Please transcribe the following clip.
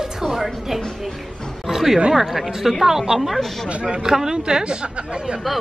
Geworden, denk ik. Goedemorgen, iets totaal anders. Wat gaan we doen, Tess? Een boom.